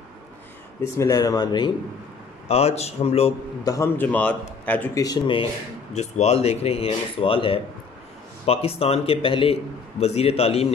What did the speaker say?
बिस्मिल्लाहिर्रहमानिर्रहीम। आज हम लोग दहम जमात एजुकेशन में जो सवाल देख रहे हैं वो सवाल है, पाकिस्तान के पहले वज़ीर तालीम।